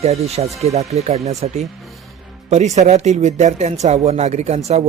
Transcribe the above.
इत्यादी शासकीय दाखले काढण्यासाठी परिसरातील विद्यार्थ्यांचा व नागरिकांचा व